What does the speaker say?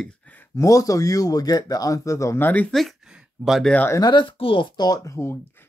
Most of you will get the answers of 96, but there are another school of thought who